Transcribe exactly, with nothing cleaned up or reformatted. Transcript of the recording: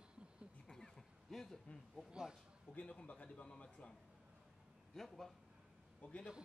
Nze okuba ki? Ogendeko mu bakadde ba Mama Trump. Nekuba. Ogendeko.